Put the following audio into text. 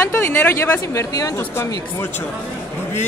¿Cuánto dinero llevas invertido en tus cómics? Mucho. Viví.